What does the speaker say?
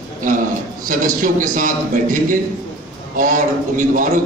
सदस्यों के साथ बैठेंगे और उम्मीदवारों।